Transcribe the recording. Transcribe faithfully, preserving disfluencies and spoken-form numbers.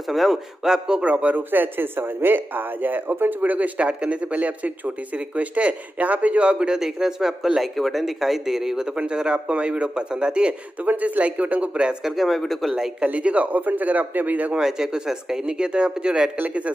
समझाऊं वो आपको प्रॉपर रूप से अच्छे से समझ में आ जाए। और फ्रेंड्स वीडियो को स्टार्ट करने से पहले आपसे एक छोटी सी रिक्वेस्ट है, यहाँ पे जो आप वीडियो देख रहे हैं उसमें आपको लाइक के बटन दिखाई दे रही होगा। तो फ्रेंड्स अगर आपको हमारी वीडियो पसंद आती है तो फ्रेंड्स इस लाइक के बटन को प्रेस करके हमारी वीडियो को लाइक कर लीजिएगा। और फ्रेंड्स अगर आपने अभी तक हमारे चैनल को सब्सक्राइब नहीं किया तो यहाँ पे जो रेड कलर के।